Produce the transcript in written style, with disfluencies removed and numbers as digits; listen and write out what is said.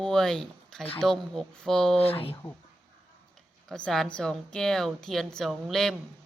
วย ไข่ต้มหกฟอง ไข่หก ข้าวสารสองแก้ว เทียนสองเล่ม